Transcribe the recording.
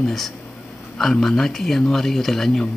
Almanaque y Anuario del año.